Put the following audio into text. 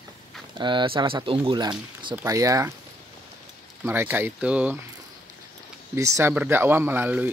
Salah satu unggulan supaya mereka itu bisa berdakwah melalui.